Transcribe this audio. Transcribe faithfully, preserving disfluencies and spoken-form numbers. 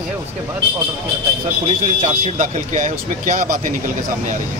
है, उसके बाद ऑर्डर किया। सर, पुलिस ने जो चार्जशीट दाखिल किया है उसमें क्या बातें निकल के सामने आ रही हैं?